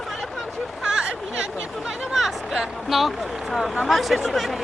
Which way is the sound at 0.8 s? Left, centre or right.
Centre.